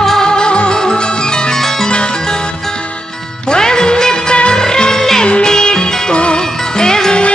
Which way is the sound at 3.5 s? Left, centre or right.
Centre.